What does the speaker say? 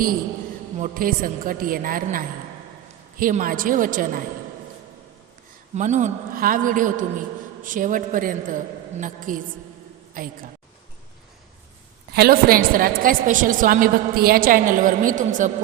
मोठे संकट येणार नाही, हे माझे वचन आहे. म्हणून हा व्हिडिओ तुम्ही शेवटपर्यंत नक्कीच ऐका. हॅलो फ्रेंड्स, तर आज काय स्पेशल स्वामी भक्ती या चॅनलवर मी तुमचं.